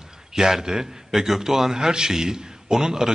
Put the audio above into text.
Yerde ve gökte olan her şeyi onun